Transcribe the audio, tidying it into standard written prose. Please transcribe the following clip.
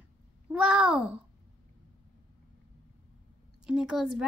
Whoa! And it goes right.